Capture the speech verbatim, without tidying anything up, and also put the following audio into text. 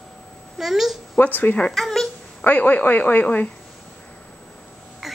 Mommy. What, sweetheart? Mommy. Oi, oi, oi, oi, oi.